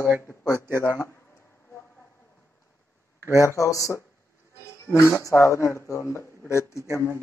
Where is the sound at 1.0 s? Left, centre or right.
Left.